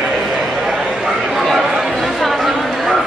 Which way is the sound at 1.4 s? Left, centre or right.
Centre.